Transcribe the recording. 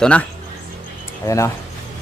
Ito na. Ayan na.